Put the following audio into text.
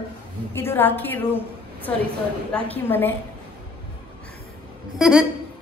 ಇದು ರಾಖಿ ರೂಮ್, ಸಾರಿ ರಾಖಿ ಮನೆ.